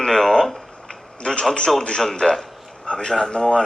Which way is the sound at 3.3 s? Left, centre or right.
Left.